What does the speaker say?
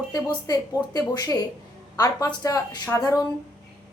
পড়তে বসে আর পাঁচটা সাধারণ।